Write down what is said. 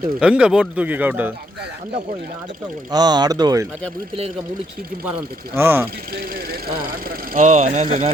எங்கே போட்டு தூக்கி கவிட்டது? அந்த கோயில், அடுத்த கோயில். ஆ, அடுத்த கோயில். மற்ற வீட்டில் இருக்க முழு சீட்டும் பறந்துச்சு. ஆ ஓ, நன்றி.